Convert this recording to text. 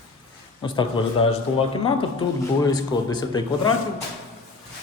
Ось так виглядає житлова кімната. Тут близько 10 квадратів.